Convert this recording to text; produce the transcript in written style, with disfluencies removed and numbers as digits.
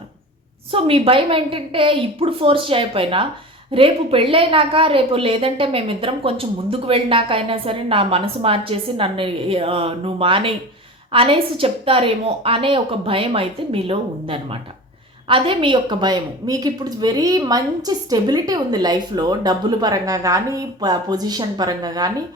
So మీ భయం ఏంటంటే ఇప్పుడు ఫోర్స్ చేయకపోయినా రేపు పెళ్ళైనాక, రేపు లేదంటే మేమిద్దరం కొంచెం ముందుకు వెళ్ళినాకైనా సరే నా మనసు మార్చేసి నన్ను నువ్వు మానే అనేసి చెప్తారేమో అనే ఒక భయం అయితే మీలో ఉందన్నమాట. అదే మీ యొక్క భయము. మీకు ఇప్పుడు వెరీ మంచి స్టెబిలిటీ ఉంది లైఫ్లో, డబ్బుల పరంగా కానీ పొజిషన్ పరంగా కానీ.